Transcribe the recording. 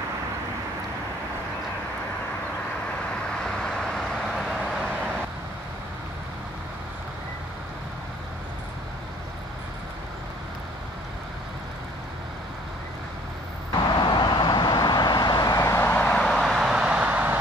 (no speech)